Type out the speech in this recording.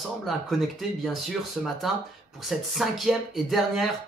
Ensemble, connectés bien sûr ce matin pour cette cinquième et dernière.